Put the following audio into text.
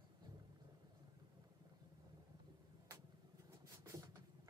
(no speech)